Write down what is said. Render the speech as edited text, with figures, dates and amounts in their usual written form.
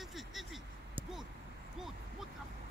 Inchwi, inchwi. Good, good.